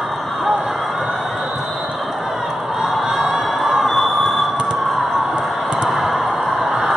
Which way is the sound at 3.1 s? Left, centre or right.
Centre.